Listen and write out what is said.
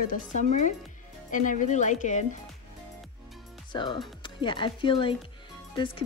The summer, and I really like it. So yeah, I feel like this could